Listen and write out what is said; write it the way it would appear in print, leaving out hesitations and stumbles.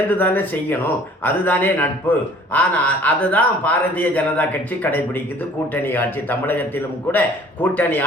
தானே செய்யணும், அதுதானே நட்பு. ஆனால் அதுதான் பாரதிய ஜனதா கட்சி கடைபிடிக்குது. கூட்டணி ஆட்சி தமிழகத்திலும் கூட கூட்டணி.